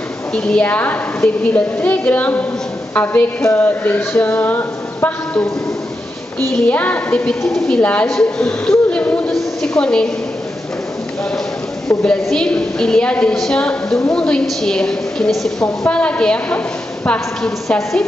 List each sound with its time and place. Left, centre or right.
0.3 s a woman's voice: centre
6.5 s a woman's voice: centre
7.4 s a woman's voice: centre
7.8 s a woman's voice: centre
8.1 s a sound: centre
12.0 s a woman's voice: centre